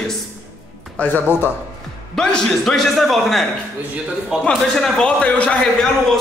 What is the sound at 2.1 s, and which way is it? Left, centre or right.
Speech, centre.